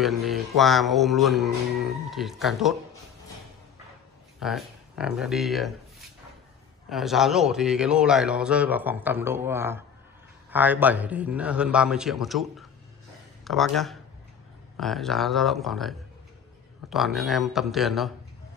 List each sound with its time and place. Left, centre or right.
0.0 s a man's voice: centre
4.4 s a man's voice: centre
16.9 s a man's voice: centre